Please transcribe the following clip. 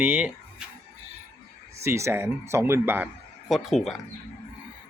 นี้ 420,000 บาท โคตรถูกอ่ะ